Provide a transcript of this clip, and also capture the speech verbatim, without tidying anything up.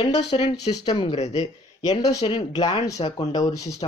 எண்டோசரின் சிஸ்டம்ங்கிறது எண்டோசரின் கிளான்ஸை கொண்ட ஒரு சிஸ்டம்.